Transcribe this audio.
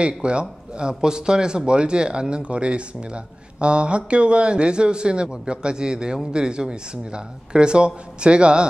있고요. 보스턴에서 멀지 않는 거리에 있습니다. 학교가 내세울 수 있는 몇 가지 내용들이 좀 있습니다. 그래서 제가